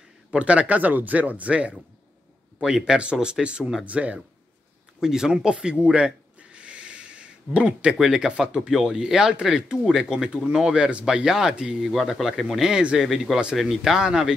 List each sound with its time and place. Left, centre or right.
0.3 s speech: centre
5.0 s speech: centre